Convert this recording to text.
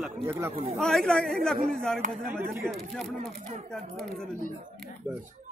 1,19,000। हाँ, 1,19,000 बजना बजन गया। उसने अपना नफ्स क्या नजर ली। बस।